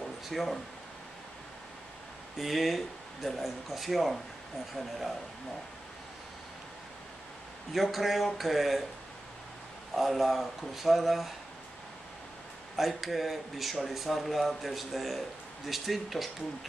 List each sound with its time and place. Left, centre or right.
0.3 s speech: centre
2.3 s speech: centre
7.7 s speech: centre
9.9 s speech: centre
12.7 s speech: centre